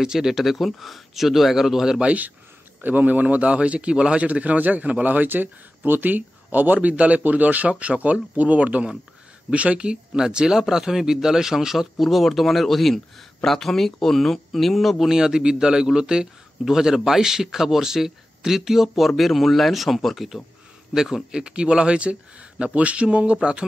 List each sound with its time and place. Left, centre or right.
0.0 s a man's voice: centre
2.8 s a man's voice: right
10.1 s a man's voice: centre
12.0 s speech: centre
15.0 s a man's voice: centre
20.9 s speech: centre